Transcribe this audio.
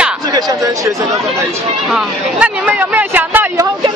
这个象征学生都站在一起。啊，那你们有没有想到以后更？